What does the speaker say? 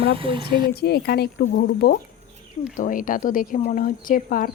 আমরা পৌঁছে গেছি, এখানে একটু ঘুরবো। তো এটা তো দেখে মনে হচ্ছে পার্ক।